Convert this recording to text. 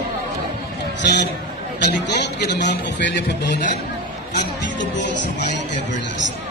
Sa Paliko, kina Ma'am Ofelia Pabona, at dito po sa My Everlast.